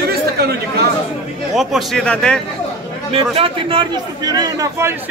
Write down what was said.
Γυρίστε κανονικά. Όπως είδατε, Μετά την άρνηση του κυρίου να βάλει.